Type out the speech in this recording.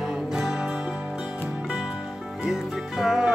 If you come.